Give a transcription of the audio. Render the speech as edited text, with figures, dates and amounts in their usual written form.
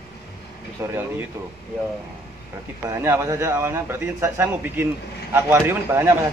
Tutorial di YouTube. Iya. Berarti bahannya apa saja awalnya? Berarti saya mau bikin akuarium, bahannya apa saja?